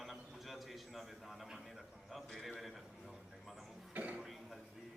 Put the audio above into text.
మన పూజ చేసిన విధానం అన్ని రకంగా వేరే వేరే రకంగా ఉంటాయి. మనము పూల్, హల్దీ.